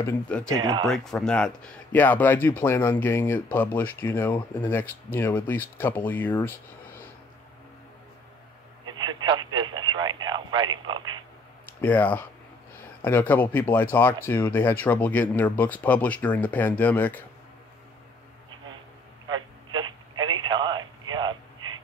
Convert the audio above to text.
Been taking a break from that. Yeah, but I do plan on getting it published, in the next, at least couple of years. It's a tough business right now, writing books. Yeah. I know a couple of people I talked to, they had trouble getting their books published during the pandemic. Mm-hmm. Or just any time, yeah.